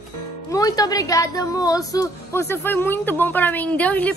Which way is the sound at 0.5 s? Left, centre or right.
Centre.